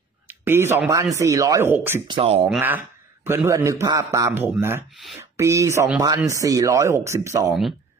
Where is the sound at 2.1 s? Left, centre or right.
Right.